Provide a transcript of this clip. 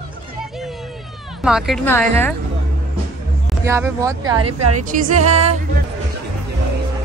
Market में आए हैं, यहाँ पे बहुत प्यारे प्यारे चीज़ें हैं।